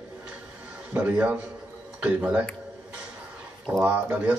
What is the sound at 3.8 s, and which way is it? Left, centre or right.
Speech, right.